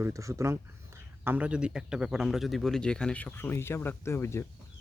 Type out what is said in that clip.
জড়িত। সুতরাং আমরা যদি একটা ব্যাপার আমরা যদি বলি যে এখানে সবসময় হিসাব রাখতে হবে যে।